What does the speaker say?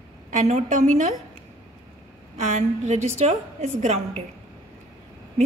Anode terminal and resistor is grounded. We